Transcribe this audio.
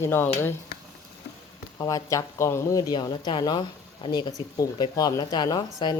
พี่น้องเอ้ย เพราะว่าจับกล้องมือเดียวเนาะจ้าเนาะ อันนี้ก็สิปรุงไปพร้อมเนาะจ้าเนาะ ใส่